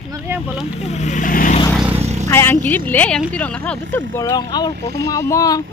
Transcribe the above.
Nono yang bolong. Ai ang kiri bile yang tirok nakha bwswk bolong awal kotorma omo.